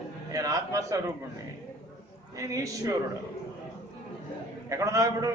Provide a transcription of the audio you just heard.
నేను ఆత్మస్వరూపుణ్ణి, నేను ఈశ్వరుడు. ఎక్కడున్నావు ఇప్పుడు?